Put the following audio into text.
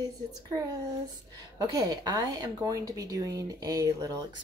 It's Chris. Okay, I am going to be doing a little